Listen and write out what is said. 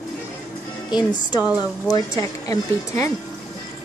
Install a Vortech MP10.